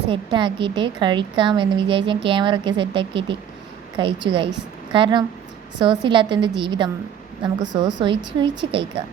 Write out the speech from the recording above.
സെറ്റാക്കിയിട്ട് കഴിക്കാമെന്ന് വിചാരിച്ച് ഞാൻ ക്യാമറ ഒക്കെ സെറ്റാക്കിയിട്ട് കഴിച്ചു ഗൈസ്. കാരണം സോസില്ലാത്ത എന്ത് ജീവിതം, നമുക്ക് സോസ് ഒഴിച്ച് ഒഴിച്ച് കഴിക്കാം.